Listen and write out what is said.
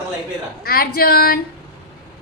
Arjun.